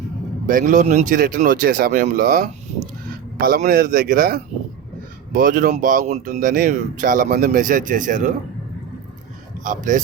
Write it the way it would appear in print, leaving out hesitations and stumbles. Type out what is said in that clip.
బెంగళూరు నుంచి రిటర్న్ వచ్చే సమయంలో పలమనేరు దగ్గర భోజనం బాగుంటుందని చాలామంది మెసేజ్ చేశారు. ఆ ప్లేస్.